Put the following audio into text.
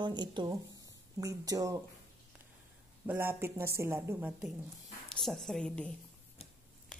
Ito, medyo malapit na sila dumating sa 3D.